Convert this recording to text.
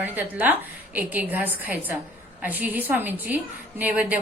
त्यातला एक एक घास खायचा. अशी ही स्वामींची नैवेद्य.